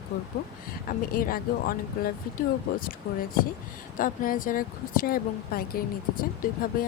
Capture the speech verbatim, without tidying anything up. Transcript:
করব। আমি এর আগেও অনেকগুলো ভিডিও পোস্ট করেছি। তো আপনারা যারা খুচরা এবং পাইকারি নিতে চান, দুইভাবেই।